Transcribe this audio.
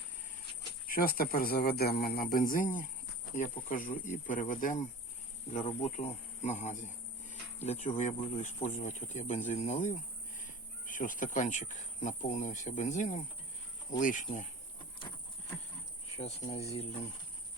Зараз тепер заведемо на бензині, я покажу, і переведемо для роботи на газі. Для цього я буду використовувати, от я бензин налив. Все, стаканчик наповнився бензином. Лишнє. Зараз ми зіллємо.